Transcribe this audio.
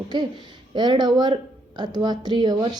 Okay, 2 hour ಅಥವಾ 3 hours.